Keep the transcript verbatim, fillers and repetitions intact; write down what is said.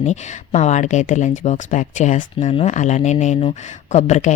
మా వాడికైతే lunch box pack చేస్తున్నాను. అలానే నేను కొబ్బరికాయ.